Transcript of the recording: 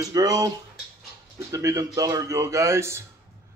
This girl with the $1 million girl, guys.